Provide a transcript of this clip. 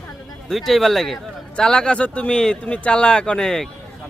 দুইটাই ভালো লাগে। চালাক আছো তুমি, তুমি চালাক অনেক।